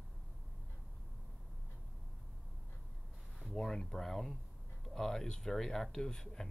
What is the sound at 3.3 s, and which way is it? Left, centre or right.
Speech, centre.